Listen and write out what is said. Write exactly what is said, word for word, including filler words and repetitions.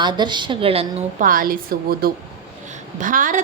ಆದರ್ಶಗಳನ್ನು ಪಾಲಿಸುವುದು. ಭಾರತ.